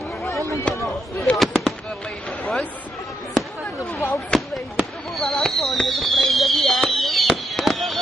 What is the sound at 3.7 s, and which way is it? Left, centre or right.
Speech, left.